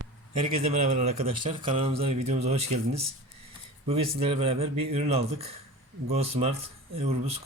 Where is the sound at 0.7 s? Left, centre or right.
Centre.